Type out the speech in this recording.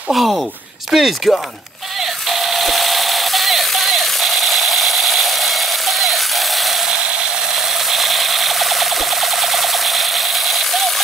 Wow, space gun.